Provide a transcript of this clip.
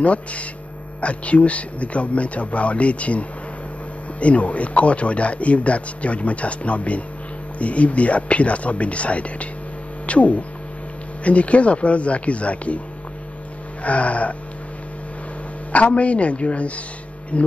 Not accuse the government of violating, a court order if that judgment has not been, if the appeal has not been decided. Two, in the case of El-Zakzaky, how many Nigerians know?